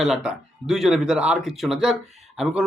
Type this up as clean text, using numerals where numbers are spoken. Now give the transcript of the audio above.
ঝামেলাটা দুইজনের ভিতরে, আর কিচ্ছু না। যাক, আমি কোনো।